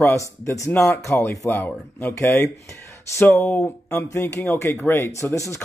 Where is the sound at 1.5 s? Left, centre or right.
Left.